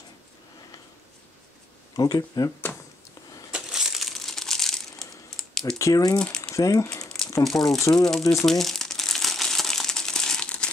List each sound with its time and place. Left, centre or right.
2.0 s speech: left
3.5 s crushing: centre
5.8 s speech: left
6.1 s speech: centre
6.5 s speech: left
7.9 s speech: centre
8.2 s speech: left
8.5 s crumpling: centre